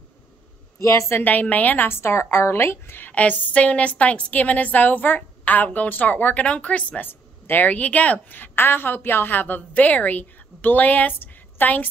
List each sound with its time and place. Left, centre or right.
0.7 s a woman's voice: left
1.2 s speech: left
1.9 s speech: left
3.1 s speech: left
7.1 s speech: left